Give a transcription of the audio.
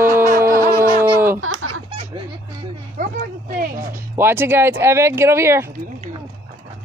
Watch it, guys. Evan, get over here.